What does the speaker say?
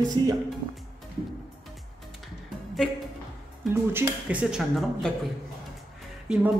Sia. E luci che si accendono da qui. Il mondo.